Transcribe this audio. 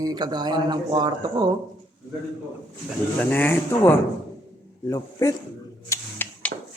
Kagaya na ng kwarto ko. Ganda na ito ah. Lupit.